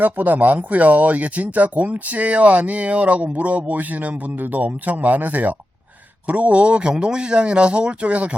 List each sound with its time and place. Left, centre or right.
0.0 s speech: right